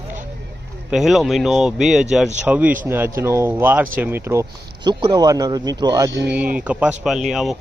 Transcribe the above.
પહેલો મહિનો 2026ને આજનો વાર છે મિત્રો, શુક્રવારના રોજ. મિત્રો, આજની કપાસ પાલની આવક.